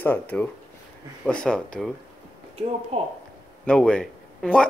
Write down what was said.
What's up, dude? What's up, dude? Give him a paw. No way. What?